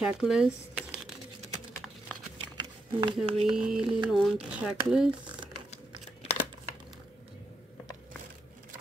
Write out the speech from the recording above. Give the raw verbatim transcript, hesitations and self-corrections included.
Checklist. It's a really long checklist.